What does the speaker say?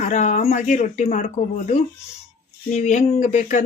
ಆರಾಮಾಗಿ ರೊಟ್ಟಿ ಮಾಡ್ಕೋಬೋದು. ನೀವು ಹೆಂಗೆ ಬೇಕಾದ್ರೆ.